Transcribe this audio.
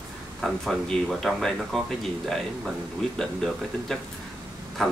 Thành phần gì và trong đây nó có cái gì để mình quyết định được cái tính chất thành.